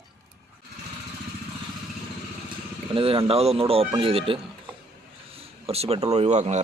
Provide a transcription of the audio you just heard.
പിന്നെ ഇത് രണ്ടാമത് ഒന്നുകൂടെ ഓപ്പൺ ചെയ്തിട്ട് കുറച്ച് പെട്രോൾ ഒഴിവാക്കണം.